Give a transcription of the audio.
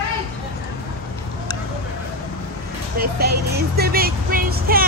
They say this the big rich town.